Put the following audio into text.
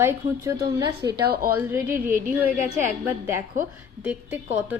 খুঁজছো তোমরা, সেটাও অলরেডি রেডি হয়ে গেছে। একবার দেখো দেখতে কত।